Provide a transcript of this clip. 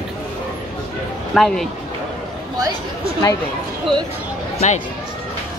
Maybe. What? Maybe. Maybe.